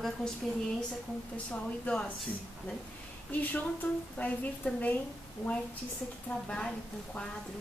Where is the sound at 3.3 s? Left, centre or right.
Left.